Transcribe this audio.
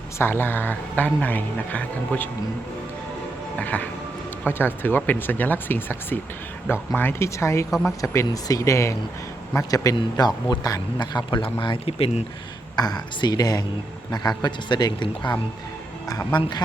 ศาลาด้านในนะคะท่านผู้ชม นะคะ ก็จะถือว่าเป็นสัญลักษณ์สิ่งศักดิ์สิทธิ์ ดอกไม้ที่ใช้ก็มักจะเป็นสีแดง มักจะเป็นดอกโบตันนะคะ ผลไม้ที่เป็น สีแดงนะคะ ก็จะแสดงถึงความ มั่งคั่ง